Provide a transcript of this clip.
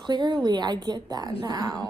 Clearly, I get that now.